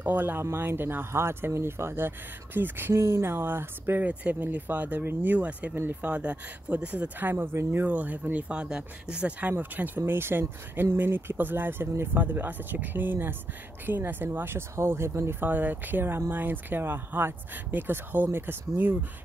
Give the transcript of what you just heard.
All our mind and our hearts, Heavenly Father. Please clean our spirits, Heavenly Father. Renew us, Heavenly Father, for this is a time of renewal, Heavenly Father. This is a time of transformation in many people's lives, Heavenly Father. We ask that you clean us and wash us whole, Heavenly Father. Clear our minds, clear our hearts, make us whole, make us new.